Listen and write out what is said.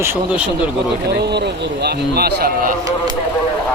সুন্দর সুন্দর গরু এখানে। বড় বড় গরু, মাশাআল্লাহ।